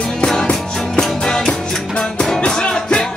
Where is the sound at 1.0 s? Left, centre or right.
Centre.